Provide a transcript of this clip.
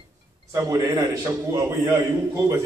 Saboda yana da shakku abun ya yiwu ko ba.